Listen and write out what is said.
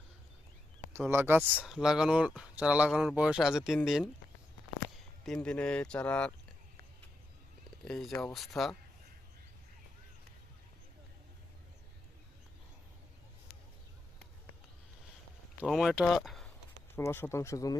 তো গাছ লাগানোর, চারা লাগানোর বয়স আজ 3 দিন। 3 দিনে চারার এই যে অবস্থা। তো আমার এটা 16 শতাংশ জমি।